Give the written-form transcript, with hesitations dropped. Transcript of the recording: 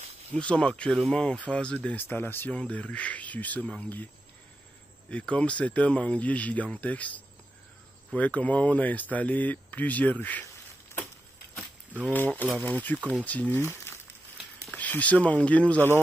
Nous sommes actuellement en phase d'installation des ruches sur ce manguier. Et comme c'est un manguier gigantesque, vous voyez comment on a installé plusieurs ruches. Donc l'aventure continue. Sur ce manguier, nous allons